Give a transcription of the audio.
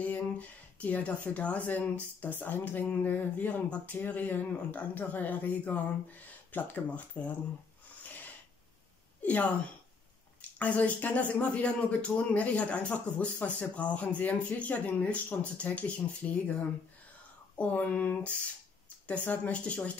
Die ja dafür da sind, dass eindringende Viren, Bakterien und andere Erreger platt gemacht werden. Ja, also ich kann das immer wieder nur betonen, Mary hat einfach gewusst, was wir brauchen. Sie empfiehlt ja den Milchstrom zur täglichen Pflege. Und deshalb möchte ich euch